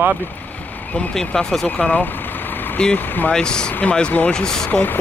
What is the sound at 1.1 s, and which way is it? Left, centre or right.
Speech, centre.